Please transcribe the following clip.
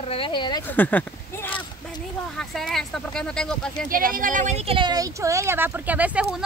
Revés y derecho. Mira, venimos a hacer esto porque no tengo paciencia. Yo le digo a la Wendy que le hubiera dicho ella, va, porque a veces uno